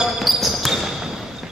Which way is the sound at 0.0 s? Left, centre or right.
Centre.